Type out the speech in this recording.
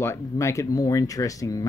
Like, make it more interesting,